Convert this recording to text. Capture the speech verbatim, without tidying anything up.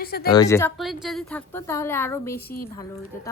ওই যে। চকলেট যদি থাকতো তাহলে আরো বেশি ভালো হতো।